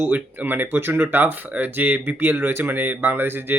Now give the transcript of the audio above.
মানে প্রচণ্ড টাফ যে বিপিএল রয়েছে, মানে বাংলাদেশের যে।